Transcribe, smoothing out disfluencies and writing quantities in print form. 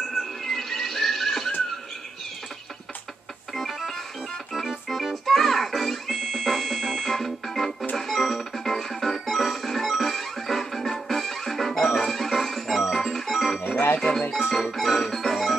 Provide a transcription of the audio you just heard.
Uh-oh. Oh. Maybe I can make 2, 3, 4.